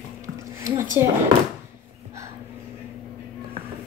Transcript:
That's it.